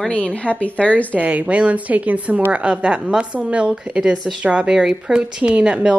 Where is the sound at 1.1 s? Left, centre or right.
Right.